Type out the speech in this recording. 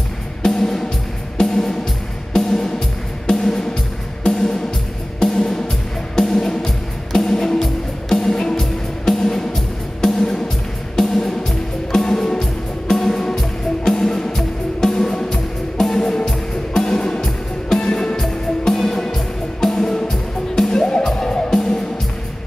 (no speech)